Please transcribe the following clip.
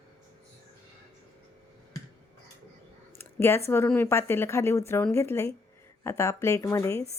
गॅसवरून मी पातेलं खाली उतरवून घेतले. आता प्लेटमध्ये.